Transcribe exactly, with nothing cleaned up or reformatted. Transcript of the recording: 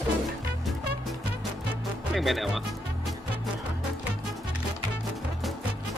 แม่งไปไหนวะ